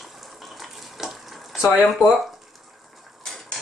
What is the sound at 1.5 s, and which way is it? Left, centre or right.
Speech, centre.